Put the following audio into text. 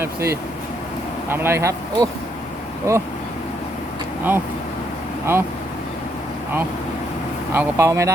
FC ทำอะไรครับ โอ้ โอ้ เอา เอา เอา เอากระเป๋าไม่ได้